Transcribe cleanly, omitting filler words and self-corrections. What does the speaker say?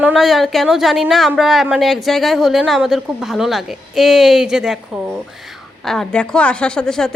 কেন জানি না, আমরা মানে এক জায়গায় হলে না আমাদের খুব ভালো লাগে। এই যে দেখো, আর দেখো আসার সাথে সাথে।